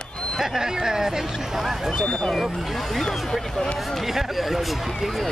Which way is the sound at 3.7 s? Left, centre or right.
Centre.